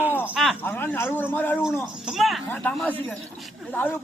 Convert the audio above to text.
அதனால நீ அழுவுற மாதிரி அழுவணும். சும்மா. தமாசுக்கு இது அழுவ.